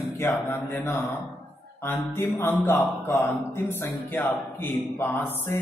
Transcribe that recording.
संख्या ध्यान देना, अंतिम अंक आपका, अंतिम संख्या आपकी 5 से।